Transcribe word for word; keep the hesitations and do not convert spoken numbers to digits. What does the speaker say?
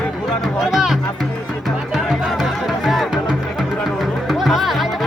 ঘোরানো হয়। আজকে সেটা হচ্ছে ঘোরানো হলো। আজকে আমাদের।